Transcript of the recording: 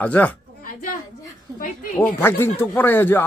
아자. 아자. 파이팅. 오, 파이팅 똑바로 해야지.